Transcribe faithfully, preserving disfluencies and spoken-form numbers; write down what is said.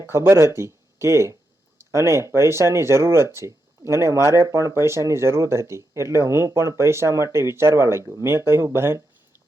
ખબર હતી કે અને પૈસાની જરૂરત છે અને મારે પણ પૈસાની જરૂરત હતી, એટલે હું પણ પૈસા માટે વિચારવા લાગ્યો. મેં કહ્યું, બહેન.